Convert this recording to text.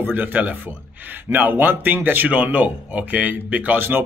Over the telephone. Now, one thing that you don't know, okay, because